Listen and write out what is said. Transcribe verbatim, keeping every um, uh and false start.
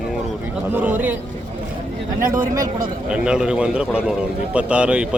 ಮೂರುವರೆ. ಹದಿಮೂರುವರೆ, ಹನ್ನೆರಡುವರೆ ಮೇಲೆ ಕೊಡೋದು. ಹನ್ನೆರಡುವರೆಗೆ ಬಂದ್ರೆ ಕೊಡೋದು ನೋಡಿ. ಒಂದು ಇಪ್ಪತ್ತಾರು ಇಪ್ಪತ್ತು.